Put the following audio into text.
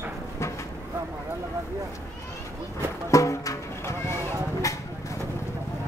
हमारा लगा दिया।